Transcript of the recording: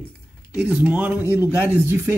Eles moram em lugares diferentes.